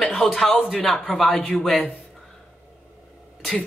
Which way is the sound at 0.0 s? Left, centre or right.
Centre.